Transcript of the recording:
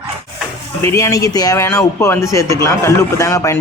பிரியாணிக்கு தேவையான உப்பை வந்து சேர்த்துக்கலாம். கல் உப்பு தாங்க.